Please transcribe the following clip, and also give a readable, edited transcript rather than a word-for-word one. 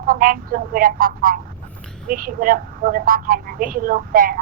এখন একজন করে পাঠায়, বেশি করে করে পাঠায় না, বেশি লোক দেয় না।